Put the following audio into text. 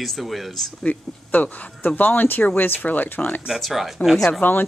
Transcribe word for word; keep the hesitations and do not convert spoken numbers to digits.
He's the whiz. The, the, the volunteer whiz for electronics. That's right. That's And we have right. volunteers.